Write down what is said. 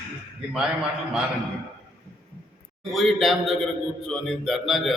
ఈ మాయ మాటలు మానండి. పోయి డ్యామ్ దగ్గర కూర్చొని ధర్నా.